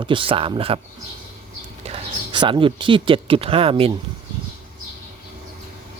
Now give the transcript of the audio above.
2.3 นะครับ สันอยู่ที่ 7.5 มิล